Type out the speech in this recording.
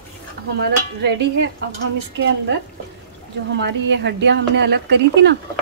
हमारा रेडी है। अब हम इसके अंदर जो हमारी ये हड्डियाँ हमने अलग करी थी ना,